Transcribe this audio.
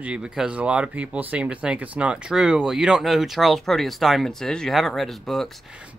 Because a lot of people seem to think it's not true. Well, you don't know who Charles Proteus Steinmetz is. You haven't read his books.